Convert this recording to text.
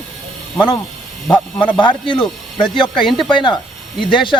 మనం మన భారతీయులు ప్రతి ఒక్క ఇంటి పైన ఈ దేశ.